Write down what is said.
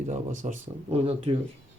Bir daha basarsam oynatıyor.